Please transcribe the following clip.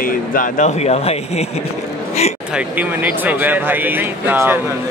ज़्यादा हो गया भाई। 30 मिनट्स हो गए भाई।